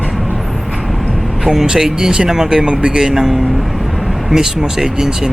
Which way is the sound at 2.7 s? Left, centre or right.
Right.